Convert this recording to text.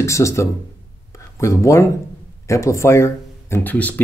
System with one amplifier and two speakers.